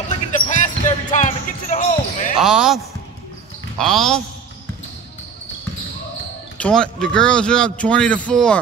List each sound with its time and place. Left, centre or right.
0.5 s basketball bounce: left
2.4 s a man's voice: centre
6.6 s a man's voice: centre